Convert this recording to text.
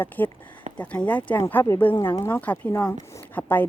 ากเฮ็ดอยากให้ยายแจ้งพาไปเบิ่งหยังเนาะค่ะพี่น้องค่ะไป